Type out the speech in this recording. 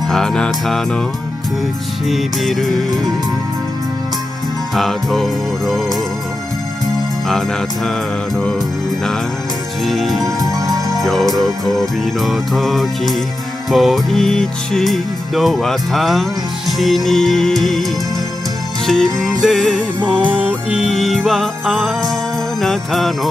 あなたの唇、アドロ、あなたのうなじ、喜びの時もう一度私に、死んでもいいわあなたの。